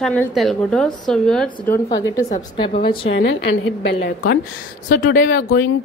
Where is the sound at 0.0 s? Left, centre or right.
Centre.